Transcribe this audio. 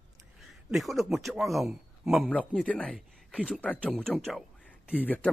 Để có được một chậu hoa hồng mầm lộc như thế này, khi chúng ta trồng ở trong chậu thì việc chăm